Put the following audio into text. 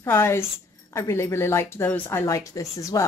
Surprise. I really, really liked those. I liked this as well.